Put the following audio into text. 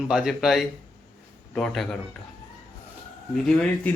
বাজে প্রায় ডট 11টা। মিঠিবাড়ির 3।